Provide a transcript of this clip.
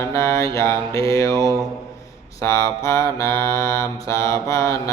นะอย่างเดียว สรรพนาม สรรพน